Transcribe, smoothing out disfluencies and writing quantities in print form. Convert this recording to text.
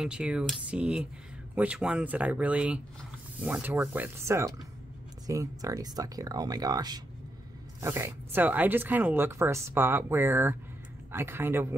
To see which ones that I really want to work with. So, see, it's already stuck here. Oh my gosh. Okay, so I just kind of look for a spot where I kind of